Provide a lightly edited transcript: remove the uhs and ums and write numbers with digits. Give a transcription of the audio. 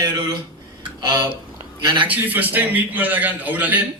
ಅವರು. ನಾನು actually first time meet ಮಾಡಿದಾಗ ಅವ್ರು ಅಲ್ಲೇ.